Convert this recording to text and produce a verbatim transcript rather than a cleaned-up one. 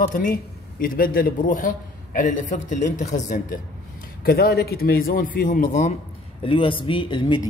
هني يتبدل بروحه على ال effect اللي انت خزنته. كذلك يتميزون فيهم نظام ال USB ال MIDI.